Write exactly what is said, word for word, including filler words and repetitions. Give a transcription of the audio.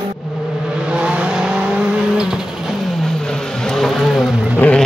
(no speech)